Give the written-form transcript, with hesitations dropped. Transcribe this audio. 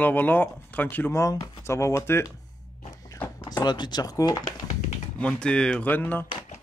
Voilà, tranquillement, ça va water. Sur la petite charco, montée run.